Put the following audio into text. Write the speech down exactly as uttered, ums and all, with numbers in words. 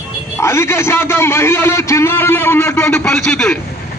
అధిక శాతం మహిళలు, చిన్నారులే ఉన్నటువంటి పరిస్థితి.